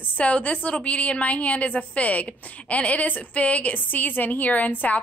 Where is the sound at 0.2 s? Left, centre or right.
Left.